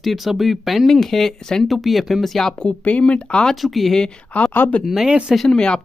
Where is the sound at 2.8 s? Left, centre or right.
Left.